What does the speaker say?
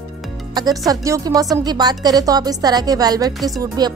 अगर सर्दियों के मौसम की बात करें तो आप इस तरह के वेलवेट के सूट भी।